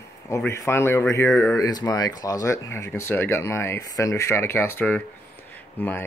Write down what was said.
Finally over here is my closet. As you can see, I got my Fender Stratocaster, my